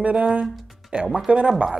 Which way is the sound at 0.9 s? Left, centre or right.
Right.